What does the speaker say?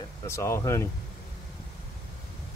That's all honey.